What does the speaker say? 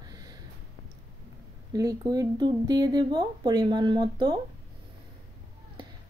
Liquid দুধ দিয়ে দেব পরিমাণ মতো।